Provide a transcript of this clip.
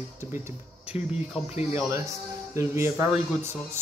To be completely honest, there would be a very good